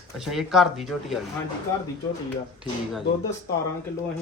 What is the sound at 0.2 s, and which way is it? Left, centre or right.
A man's voice, centre.